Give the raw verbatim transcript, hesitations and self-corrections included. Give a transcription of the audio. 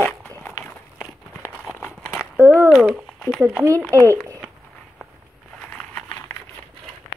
Oh, it's a green egg.